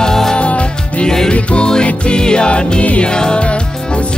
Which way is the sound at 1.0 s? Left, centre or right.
Left.